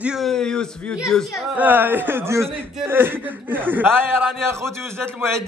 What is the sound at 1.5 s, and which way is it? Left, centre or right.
A man's voice, right.